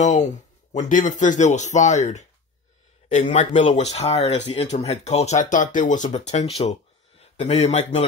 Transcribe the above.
When David Fizdale was fired and Mike Miller was hired as the interim head coach, I thought there was a potential that maybe Mike Miller